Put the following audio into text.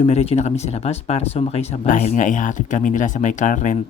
Dumiretso na kami sa labas para sumakay sa bus. Dahil nga ihatid kami nila sa may car rent.